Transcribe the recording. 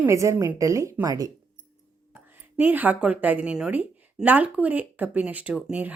ಮೆಜರ್ಮೆಂಟಲ್ಲಿ ಮಾಡಿ. ನೀರು ಹಾಕ್ಕೊಳ್ತಾ ಇದ್ದೀನಿ ನೋಡಿ, 4.5 ಕಪ್ಪಿನಷ್ಟು ನೀರು.